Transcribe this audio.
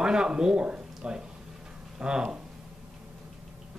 Why not more? Like,